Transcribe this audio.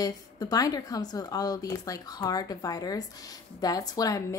The binder comes with all of these like hard dividers. That's what I